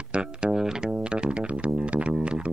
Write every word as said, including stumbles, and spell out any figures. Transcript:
(no speech)